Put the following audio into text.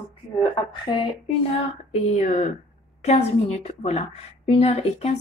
Donc après 1 heure et 15 minutes, voilà, 1 heure et 15.